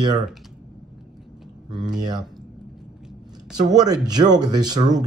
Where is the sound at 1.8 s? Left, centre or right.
Centre.